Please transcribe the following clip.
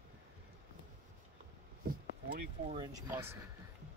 44-inch muskie.